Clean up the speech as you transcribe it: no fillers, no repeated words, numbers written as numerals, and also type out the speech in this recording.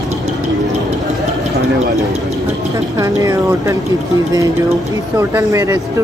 खाने वाले होटल। अच्छा, खाने होटल की चीज़ें जो इस होटल में रेस्टोरेंट।